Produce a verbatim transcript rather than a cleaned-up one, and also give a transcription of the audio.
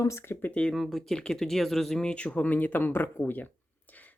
Скріпити, і, мабуть, тільки тоді я зрозумію, чого мені там бракує.